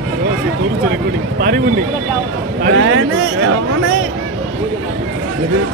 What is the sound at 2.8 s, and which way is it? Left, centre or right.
Speech, right.